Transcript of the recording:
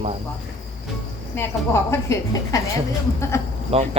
มาณ แม่ก็บอกว่าถือคะแนนลืม ลอง